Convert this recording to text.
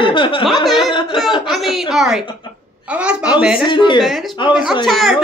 My bad. Well, I mean, all right. Oh, that's my bad. That's my bad. That's my bad. I'm tired.